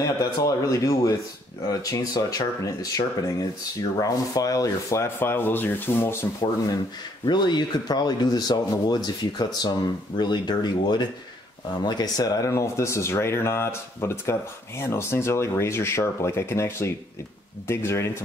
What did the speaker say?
That's all I really do with chainsaw sharpening is sharpening. It's your round file, your flat file, those are your two most important. And really, you could probably do this out in the woods if you cut some really dirty wood. Like I said, I don't know if this is right or not, but it's got, man, those things are like razor sharp. Like I can actually, it digs right into